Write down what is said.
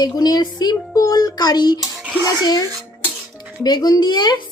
বেগুনের সিম্পল কারি, ঠিক আছে, বেগুন দিয়ে।